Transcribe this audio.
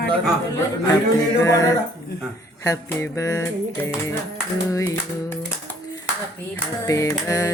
Happy birthday to you. Happy.